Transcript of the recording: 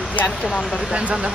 يعني كمان برضه. Depends on the.